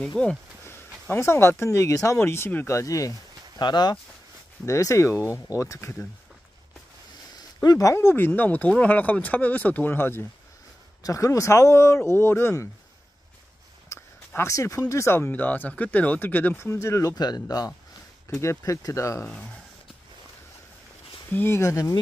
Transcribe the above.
이고 항상 같은 얘기, 3월 20일까지 달아내세요. 어떻게든. 그리고 방법이 있나? 뭐 돈을 하려고 하면 참여해서 돈을 하지. 자, 그리고 4월, 5월은 확실히 품질 싸움입니다. 자, 그때는 어떻게든 품질을 높여야 된다. 그게 팩트다. 이해가 됩니까?